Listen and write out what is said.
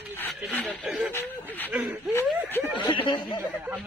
Cheating करता है।